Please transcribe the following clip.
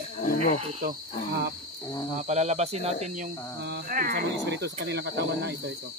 Ito. Palalabasin natin yung masamang espiritu sa kanilang katawan na ito.